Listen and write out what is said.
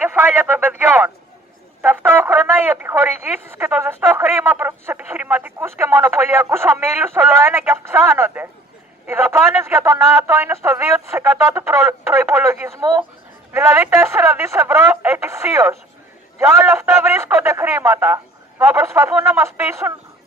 Κεφάλια των παιδιών. Ταυτόχρονα οι επιχορηγήσεις και το ζεστό χρήμα προς τους επιχειρηματικούς και μονοπωλιακούς ομίλους ολοένα και αυξάνονται. Οι δαπάνες για το ΝΑΤΟ είναι στο 2% του προϋπολογισμού, δηλαδή 4 δις ευρώ ετησίως. Για όλα αυτά βρίσκονται χρήματα, μα προσπαθούν να μας πείσουν.